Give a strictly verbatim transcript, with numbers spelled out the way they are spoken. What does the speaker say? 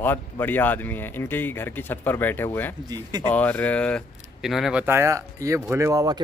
बहुत बढ़िया आदमी है, इनके ही घर की छत पर बैठे हुए हैं जी। और इन्होंने बताया ये भोले बाबा के।